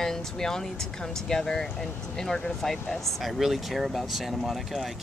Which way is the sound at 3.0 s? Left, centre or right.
Centre.